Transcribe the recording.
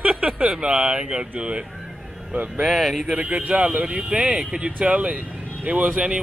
Nah, I ain't gonna do it. But man, he did a good job. What do you think? Could you tell it was any